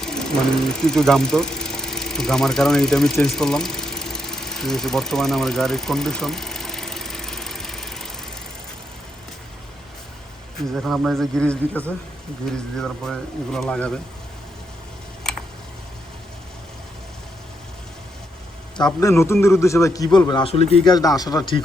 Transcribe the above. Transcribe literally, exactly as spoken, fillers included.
মানে একটু একটু ঘামতো, তো ঘামার কারণে এইটা আমি চেঞ্জ করলাম। ঠিক আছে, বর্তমানে আমার গাড়ির কন্ডিশন এখন আপনার এই যে গ্রিজ দিতেছে, গ্রিজ দিয়ে তারপরে এগুলো লাগাবে। আপনি নতুনদের উদ্দেশ্যে ভাই কী বলবেন, আসলে কি এই কাজটা আসাটা ঠিক?